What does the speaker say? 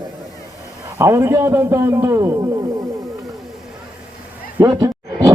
ಅವರಿಗೆ ಆದಂತ ಒಂದು ಯೋಚನೆ.